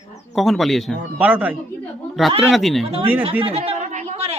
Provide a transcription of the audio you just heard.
কখন পালিয়েছে? 12টায়। রাত্রে না দিনে? দিনে দিনে।